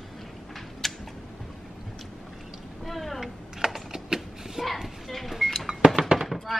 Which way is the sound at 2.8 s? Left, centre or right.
Centre.